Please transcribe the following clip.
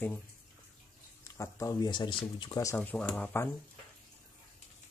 Ini atau biasa disebut juga Samsung A8.